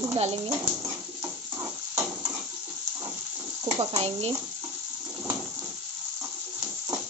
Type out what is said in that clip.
डालेंगे, इसको पकाएंगे।